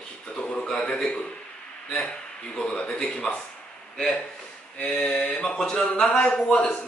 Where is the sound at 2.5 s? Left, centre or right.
Left.